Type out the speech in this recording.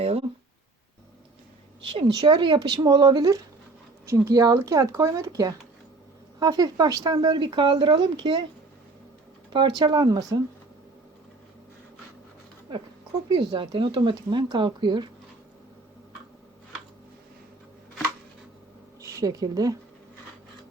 Şimdi şöyle yapışma olabilir. Çünkü yağlı kağıt koymadık ya. Hafif baştan böyle bir kaldıralım ki parçalanmasın. Bak kopuyor zaten, otomatikman kalkıyor. Şu şekilde.